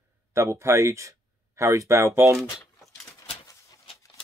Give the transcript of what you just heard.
Double page, Harry's Bow Bond.